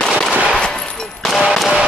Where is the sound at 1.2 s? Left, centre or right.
Centre.